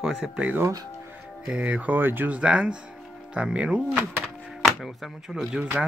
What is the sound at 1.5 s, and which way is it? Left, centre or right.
Speech, right.